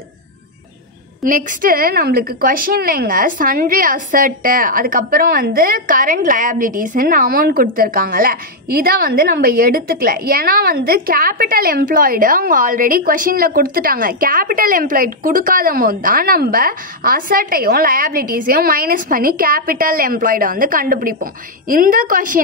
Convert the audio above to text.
Next நம்மளுக்கு கொஷின்ல இங்கே sundry அசட்டு, அதுக்கப்புறம் வந்து கரண்ட் லயபிலிட்டிஸ்ன்னு அமௌண்ட் கொடுத்துருக்காங்கல்ல, இதை வந்து நம்ம எடுத்துக்கல. ஏன்னா வந்து கேபிட்டல் எம்ப்ளாய்டு அவங்க ஆல்ரெடி கொஷினில் கொடுத்துட்டாங்க. கேபிட்டல் எம்ப்ளாய்டு கொடுக்காத போது தான் நம்ம அசட்டையும் லயபிலிட்டிஸையும் மைனஸ் பண்ணி கேபிட்டல் எம்ப்ளாய்டை வந்து கண்டுபிடிப்போம். இந்த கொஷின்.